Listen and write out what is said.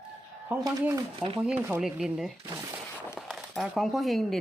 ของพ่อเฮง ของพ่อเฮงเขาเลขเด่นเด้อ ของพ่อเฮงเด่น